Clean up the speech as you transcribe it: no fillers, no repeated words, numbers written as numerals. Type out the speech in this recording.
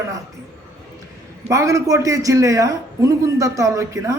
ಶರಣಾರ್ಥಿ. ಬಾಗಲಕೋಟೆ ಜಿಲ್ಲೆಯ ಹುನಗುಂದ ತಾಲೂಕಿನ.